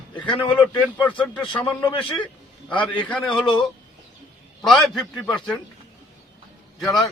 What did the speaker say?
এখানে হলো 10%-এর সামান্য বেশি, আর এখানে হলো প্রায় 50% যারা।